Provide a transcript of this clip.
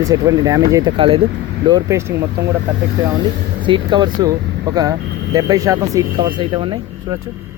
ఎటువంటి డ్యామేజ్ అయితే కాలేదు. డోర్ పేస్టింగ్ మొత్తం కూడా పర్ఫెక్ట్గా ఉంది. సీట్ కవర్స్ ఒక 70% సీట్ కవర్స్ అయితే ఉన్నాయి, చూడొచ్చు.